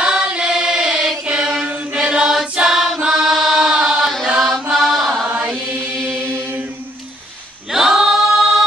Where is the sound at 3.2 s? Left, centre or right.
Centre.